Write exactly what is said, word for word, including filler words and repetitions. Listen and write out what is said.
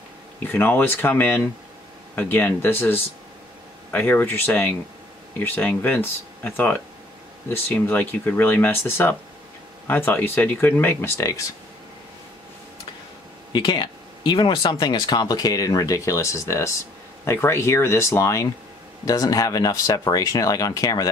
You can always come in. Again, this is, I hear what you're saying. You're saying, Vince, I thought this seems like you could really mess this up. I thought you said you couldn't make mistakes. You can't. Even with something as complicated and ridiculous as this, like right here, this line doesn't have enough separation. Like on camera,